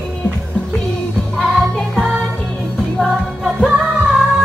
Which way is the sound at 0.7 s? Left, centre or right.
Centre.